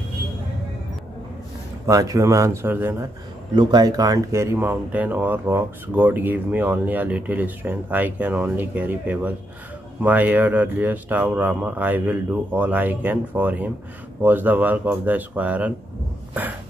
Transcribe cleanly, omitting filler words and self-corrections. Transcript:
पांचवें में answer देना है। Look, I can't carry mountain और rocks, God give me only a little strength, I can only carry pebbles. My earliest Tau Rama, I will do all I can for him, was the work of the squirrel.